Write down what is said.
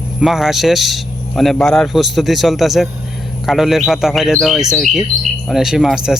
মাখা শেষ, মানে বাড়ার প্রস্তুতি চলতেছে। কাডলের পাতা ফাইরে দেওয়া হয়েছে আর কি। মানে সীমা আস্তে।